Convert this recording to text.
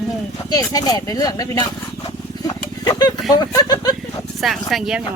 เจ๊ใช้แดดไปเรื่องได้อพี่น้อง สั่งเยี่ยมอย่าง